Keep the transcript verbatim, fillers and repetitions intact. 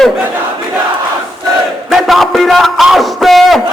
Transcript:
মেধাবীরা আসছে।